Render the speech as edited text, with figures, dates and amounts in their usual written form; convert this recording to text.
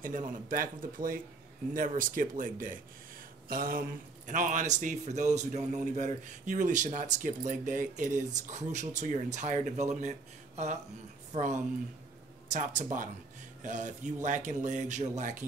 And then on the back of the plate, never skip leg day. In all honesty, for those who don't know any better, you really should not skip leg day. It is crucial to your entire development from top to bottom. If you lack in legs, you're lacking.